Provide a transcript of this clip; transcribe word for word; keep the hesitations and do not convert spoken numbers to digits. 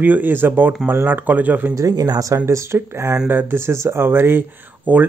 Is about Malnad College of Engineering in Hassan district, and uh, this is a very old.